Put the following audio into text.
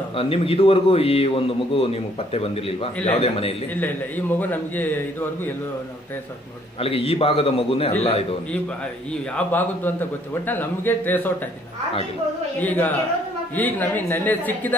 ನಿಮ್ಗೆ ಇದುವರೆಗೂ ಈ ಒಂದು ಮಗು ನಿಮ್ಗೆ ಪತ್ತೆ ಬಂದಿರ್ಲಿಲ್ವಾ ಯಾವುದೇ ಮನೆಯಲ್ಲಿ? ಇಲ್ಲ ಇಲ್ಲ, ಈ ಮಗು ನಮಗೆ ಇದುವರೆಗೂ ಎಲ್ಲೂ ನಾವು ಟ್ರೇಸ್ ಔಟ್ ನೋಡಿ. ಅಲ್ಲಿಗೆ ಈ ಭಾಗದ ಮಗುನೇ ಅಲ್ಲ ಇದು. ಈ ಯಾವ ಭಾಗದ್ದು ಅಂತ ಗೊತ್ತಿಲ್ಲ, ಒಟ್ಟಿನಲ್ಲಿ ನಮಗೆ ಟ್ರೇಸ್ ಔಟ್ ಆಗಿಲ್ಲ. ಈಗ ನಮಗೆ ನೆನ್ನೆ ಸಿಕ್ಕಿದ.